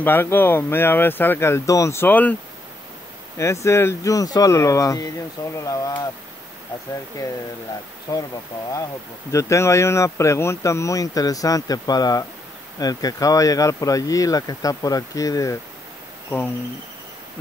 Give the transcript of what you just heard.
Embargo, media vez salga el Don Sol, es el de un solo lo va. Sí, de un solo la va a hacer que la absorba para abajo. Porque yo tengo ahí una pregunta muy interesante para el que acaba de llegar por allí, la que está por aquí con